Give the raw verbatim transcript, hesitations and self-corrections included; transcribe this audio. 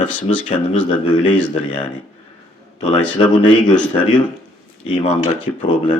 Nefsimiz kendimiz de böyleyizdir yani. Dolayısıyla bu neyi gösteriyor? İmandaki problemi.